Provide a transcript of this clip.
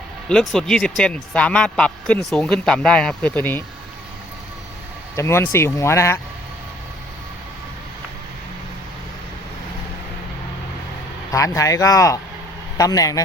ลึกสุด 20 เซนสามารถปรับขึ้นสูงขึ้นต่ำได้ครับ คือตัวนี้ จำนวน 4 หัวนะฮะ ผานไถก็ ตำแหน่งนะ